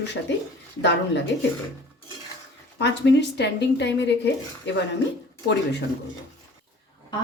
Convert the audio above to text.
সাথে দারুণ লাগে খেতে। 5 মিনিট স্ট্যান্ডিং টাইমে রেখে এবার আমি পরিবেশন করব।